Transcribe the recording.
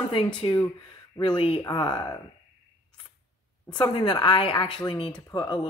Something to really, something that I actually need to put a little